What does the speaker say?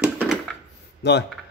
Rồi.